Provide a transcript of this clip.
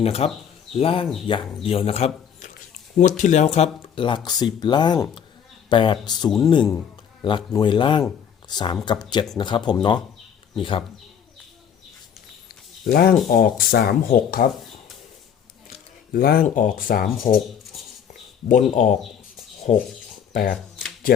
นะครับ ล่างอย่างเดียวนะครับ งวดที่แล้วครับ หลัก 10 ล่าง 801 หลักหน่วยล่าง 3 กับ 7 นะครับผมเนาะนี่ครับ ล่างออก 36 ครับ ล่างออก 36 บนออก 6 8